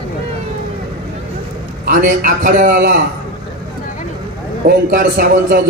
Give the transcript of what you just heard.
आणि आखाड्याला ओंकार सावंतचा.